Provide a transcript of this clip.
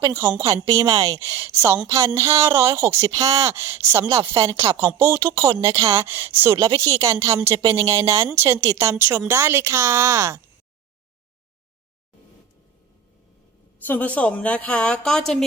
เป็นของขวัญปีใหม่ 2565 สำหรับแฟนคลับของปู้ทุกคนนะคะ สูตรและวิธีการทำจะเป็นยังไงนั้น เชิญติดตามชมได้เลยค่ะ ส่วนผสมนะคะก็จะมี